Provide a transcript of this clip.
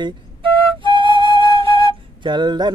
चल्दन।